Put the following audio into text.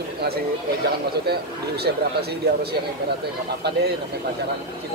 Ngasih jangan, maksudnya di usia berapa sih dia harus yang ibaratnya nggak apa-apa deh namanya pacaran.